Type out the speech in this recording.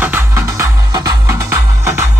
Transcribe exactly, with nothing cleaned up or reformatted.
(no speech)